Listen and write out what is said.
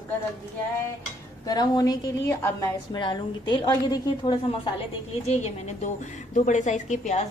Cooker रख दिया है गरम होने के लिए। अब मैं इसमें डालूंगी तेल। और ये देखिए थोड़ा सा मसाले देख लीजिए, ये मैंने दो बड़े साइज़ के प्याज।